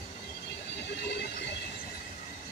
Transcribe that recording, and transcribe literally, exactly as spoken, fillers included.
(no speech)